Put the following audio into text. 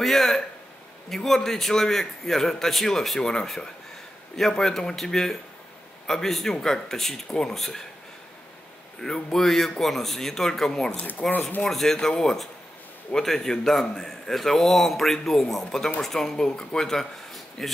Я не гордый человек, я же точила всего-навсего. Я поэтому тебе объясню, как точить конусы. Любые конусы, не только Морзе. Конус Морзе — это вот эти данные. Это он придумал, потому что он был какой-то